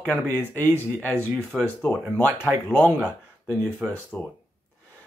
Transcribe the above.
Going to be as easy as you first thought. It might take longer than you first thought.